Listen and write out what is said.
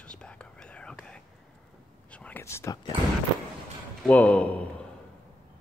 Just back over there, okay. Just want to get stuck down. Whoa.